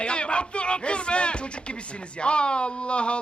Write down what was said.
Yapma. Otur otur be! Resmen çocuk gibisiniz ya. Allah.